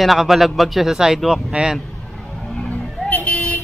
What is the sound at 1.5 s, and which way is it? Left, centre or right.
Speech, centre.